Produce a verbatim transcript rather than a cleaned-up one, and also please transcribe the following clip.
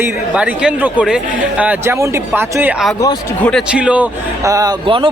বাড়ি কেন্দ্র করে, যেমনটি পাঁচই আগস্ট ঘটেছিল গণ।